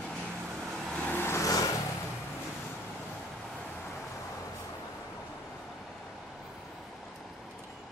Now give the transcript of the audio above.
(no speech)